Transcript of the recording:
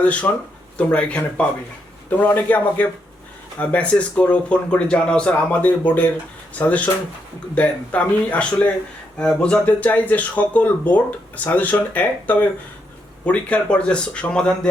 Suggestion তোমরা এখানে পাবে। তোমরা অনেকে আমাকে মেসেজ করো, ফোন করে জানাও, স্যার আমাদের বোর্ডের সাজেশন দেন। তা আমি আসলে বোঝাতে চাই যে সকল বোর্ড সাজেশন এক, তবে পরীক্ষার পর যে সমাধান।